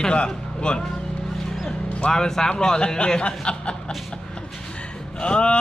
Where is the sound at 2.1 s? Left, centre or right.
Centre.